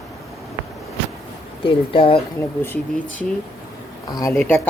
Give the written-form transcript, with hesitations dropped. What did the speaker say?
তেলটা এখানে বসিয়ে দিয়েছি। আর এটা।